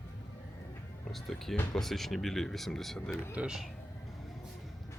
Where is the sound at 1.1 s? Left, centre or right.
Centre.